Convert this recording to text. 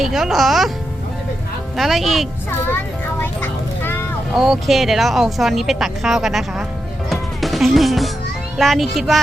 อีกแล้วเหรอ แล้วอะไรอีก ช้อนเอาไว้ตักข้าว โอเค เดี๋ยวเราเอาช้อนนี้ไปตักข้าวกันนะคะ ร้านนี้คิดว่า